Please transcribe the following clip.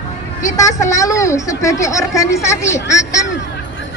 Kita selalu sebagai organisasi akan.